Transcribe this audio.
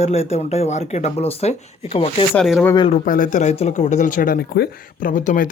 పేర్లు అయితే ఉంటాయో వారికే డబ్బులు వస్తాయి. ఇక ఒకేసారి 20,000 రూపాయలు అయితే రైతులకు విడుదల చేయడానికి ప్రభుత్వం అయితే.